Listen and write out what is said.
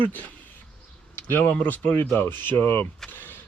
Я вам розповідав, що